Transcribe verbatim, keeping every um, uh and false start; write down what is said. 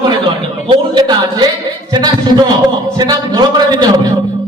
করে দেওয়ার জন্য। হোল যেটা আছে সেটা ছোট, সেটা বড় করে দিতে হবে।